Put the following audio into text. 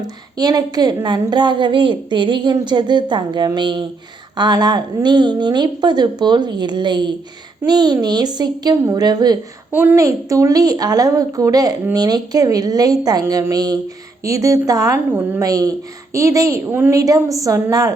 எனக்கு நன்றாகவே தெரிகின்றது தங்கமே. ஆனால் நீ நினைப்பது போல் இல்லை. நீ நேசிக்கும் உறவு உன்னை துளி அளவு கூட நினைக்கவில்லை தங்கமே. இதுதான் உண்மை. இதை உன்னிடம் சொன்னால்.